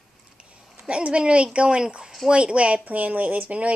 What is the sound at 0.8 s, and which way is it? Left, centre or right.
Speech, right.